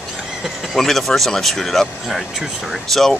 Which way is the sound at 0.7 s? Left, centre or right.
Centre.